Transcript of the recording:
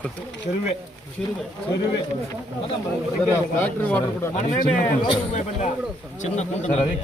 చెరువే చెరువే. Factory water కూడా. చిన్న sir అది.